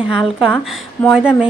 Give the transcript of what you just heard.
হালকা ময়দা।